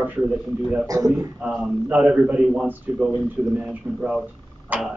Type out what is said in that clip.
That can do that for me. Not everybody wants to go into the management route.